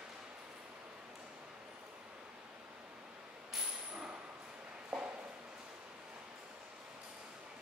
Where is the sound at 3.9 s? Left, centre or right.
Right.